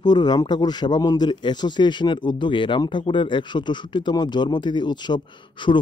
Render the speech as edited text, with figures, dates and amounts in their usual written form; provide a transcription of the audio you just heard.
রাম ঠাকুর সেবা মন্দির অ্যাসোসিয়েশনের উদ্যোগে রাম ঠাকুরের 164তম জন্মতিথি উৎসব শুরু।